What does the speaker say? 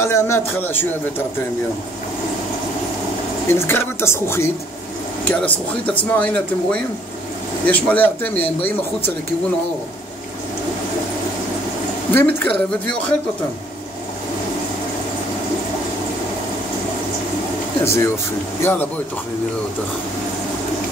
עליה מההתחלה שהיא אוהבת ארתמיה. היא מתקרבת לזכוכית, כי על הזכוכית עצמה, הנה אתם רואים, יש מלא ארתמיה, הם באים החוצה לכיוון האור. והיא מתקרבת והיא אוכלת אותם. איזה יופי. יאללה, בואי תאכלי, נראה אותך.